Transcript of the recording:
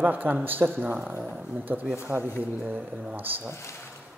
العراق كان مستثنى من تطبيق هذه المنصة.